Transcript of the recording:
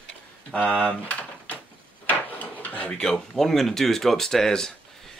There we go. What I'm going to do is go upstairs.